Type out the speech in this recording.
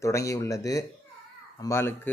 தொடங்கியுள்ளது. அம்பாளுக்கு.